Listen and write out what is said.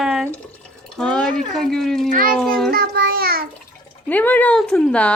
Harika görünüyor. Altında beyaz. Ne var altında?